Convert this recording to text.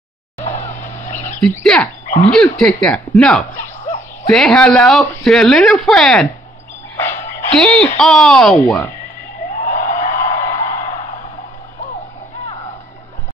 Take that. You take that. No. Say hello to your little friend. Game over.